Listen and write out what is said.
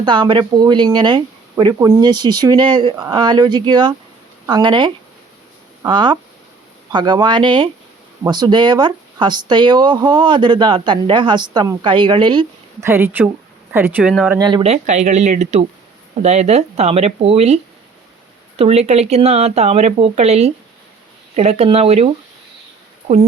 താമരപ്പൂവിലിങ്ങനെ ഒരു കുഞ്ഞ് ശിശുവിനെ ആലോചിക്കുക. അങ്ങനെ ആ ഭഗവാനെ വസുദേവർ ഹസ്തയോഹോ അധൃത, തന്റെ ഹസ്തം കൈകളിൽ ധരിച്ചു. ധരിച്ചു എന്ന് പറഞ്ഞാൽ ഇവിടെ കൈകളിൽ എടുത്തു. അതായത് താമരപ്പൂവിൽ തുള്ളിക്കളിക്കുന്ന ആ താമരപ്പൂക്കളിൽ കിടക്കുന്ന ഒരു കുഞ്ഞ്.